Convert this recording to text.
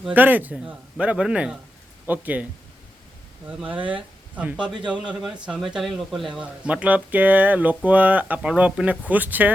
કરે છે. હા. બરાબર ને? હા. ઓકે. હવે મારે આપવા બી જવું નથી, પણ સામે ચાલીને લોકો લેવા આવે છે. મતલબ કે લોકો આ પાવડર આપીને ખુશ છે.